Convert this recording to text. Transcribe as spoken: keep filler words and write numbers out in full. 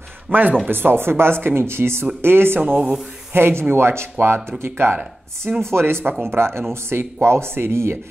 Mas bom, pessoal, foi basicamente isso. Esse é o novo Redmi Watch quatro, que, cara, se não for esse para comprar, eu não sei qual seria.